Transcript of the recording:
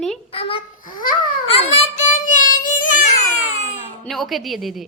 নে, ওকে দিয়ে দে দে।